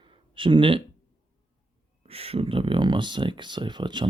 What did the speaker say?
Şimdi şurada bir olmazsa iki sayfa açalım.